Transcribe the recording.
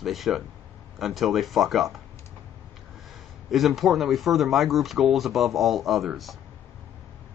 They should. Until they fuck up. It is important that we further my group's goals above all others.